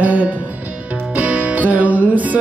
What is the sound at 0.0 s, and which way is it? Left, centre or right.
Music, right.